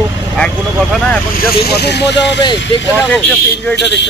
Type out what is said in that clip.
আর কোনো কথা না, এখন জাস্ট খুব মজা হবে, দেখতে থাকো, জাস্ট এনজয়টা দেখতে।